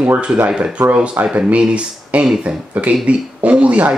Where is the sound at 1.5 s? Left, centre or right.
Right.